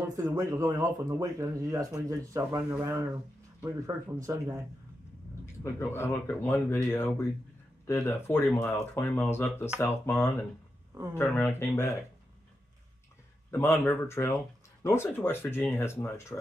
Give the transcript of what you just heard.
Through the week, it was only off on the weekends. That's when you did stuff running around or went to church on Sunday. I looked at one video. We did a 40 mile, 20 miles up the South Mon and turned around and came back. The Mon River Trail. North Central West Virginia has some nice trails.